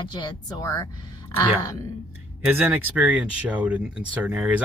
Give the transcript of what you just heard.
Gadgets or His inexperience showed in certain areas.